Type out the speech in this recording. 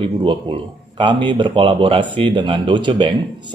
2020. Kami berkolaborasi dengan Deutsche Bank.